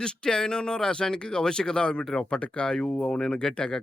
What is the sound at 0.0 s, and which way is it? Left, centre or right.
Speech, centre.